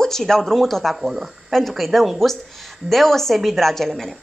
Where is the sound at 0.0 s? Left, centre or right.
Centre.